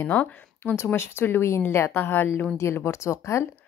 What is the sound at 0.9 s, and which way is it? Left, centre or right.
A woman's voice, left.